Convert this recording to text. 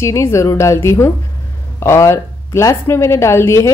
चीनी ज़रूर डालती हूँ। और लास्ट में मैंने डाल दिए है।